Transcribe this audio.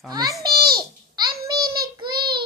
I mean the green.